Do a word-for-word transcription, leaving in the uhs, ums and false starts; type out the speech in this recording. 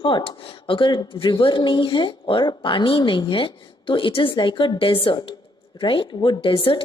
Hot. अगर river नहीं है और पानी नहीं है तो it is like a desert, right? वो डेजर्ट।